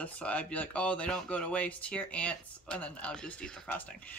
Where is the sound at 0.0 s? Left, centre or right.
Centre.